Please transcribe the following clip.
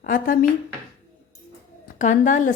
आता मी कांदा.